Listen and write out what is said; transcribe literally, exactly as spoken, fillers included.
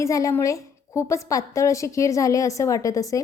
झाल्यामुळे खूपच पातळ अशी खीर झाले असं वाटत असेल.